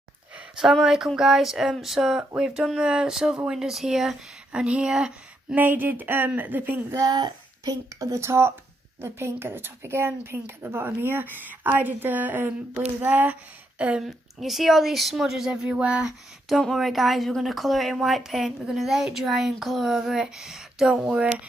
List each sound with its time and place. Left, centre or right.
0.6 s speech: centre
5.6 s a woman's voice: right
6.9 s speech: right
8.0 s a woman's voice: right; by 14.0 s centre
14.0 s speech: centre